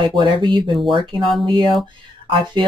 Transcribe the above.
Like whatever you've been working on, Leo, I feel